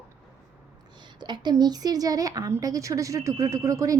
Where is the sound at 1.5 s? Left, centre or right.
Right.